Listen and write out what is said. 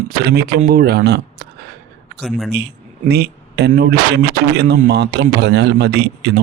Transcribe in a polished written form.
ശ്രമിക്കുമ്പോഴാണ് കൺമണി, നീ എന്നോട് ക്ഷമിച്ചു എന്ന് മാത്രം പറഞ്ഞാൽ മതി എന്ന്.